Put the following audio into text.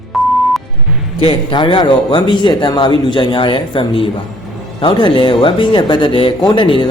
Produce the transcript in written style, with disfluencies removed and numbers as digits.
ကဲဒါတွေကတော့ One Piece ရဲ့သန်မာပြီးလူကြိုက်များတဲ့ family တွေပါ။နောက်ထပ်လည်း One Piece နဲ့ပတ်သက်တဲ့ content တွေ။